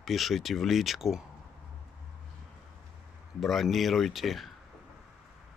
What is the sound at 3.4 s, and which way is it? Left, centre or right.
Speech, centre.